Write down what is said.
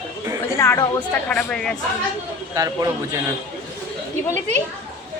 ওই জন্য আরো অবস্থা খারাপ হয়ে গেছে। তারপরেও বোঝে না। কি বলি তুই?